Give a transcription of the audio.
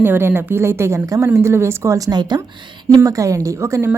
ఎవరైనా ఫీల్ అయితే కనుక మనం ఇందులో వేసుకోవాల్సిన ఐటెం నిమ్మకాయ అండి. ఒక నిమ్మ.